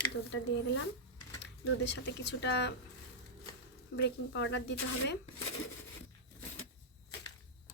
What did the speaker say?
দুধটা দিয়ে দিলাম। দুধের সাথে কিছুটা বেকিং পাউডার দিতে হবে।